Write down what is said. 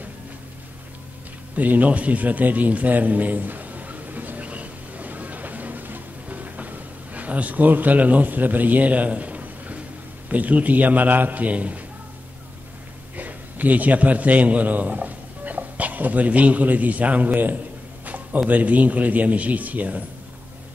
Per i nostri fratelli infermi. Ascolta la nostra preghiera per tutti gli ammalati che ci appartengono, o per vincoli di sangue o per vincoli di amicizia.